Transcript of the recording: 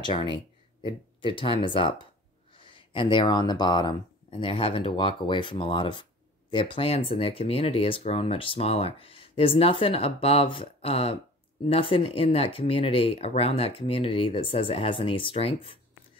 Journey. Their time is up, and they're on the bottom, and they're having to walk away from a lot of their plans, and their community has grown much smaller. There's nothing above, nothing in that community, around that community, that says it has any strength.